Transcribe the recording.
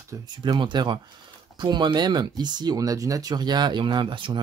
Supplémentaire pour moi-même. Ici, on a du Naturia et on a